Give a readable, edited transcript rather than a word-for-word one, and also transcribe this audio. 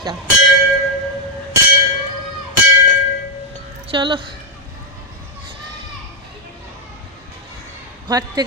চলো ঘর থেকে।